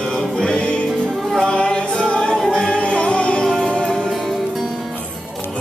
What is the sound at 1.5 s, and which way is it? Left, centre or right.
Music, centre.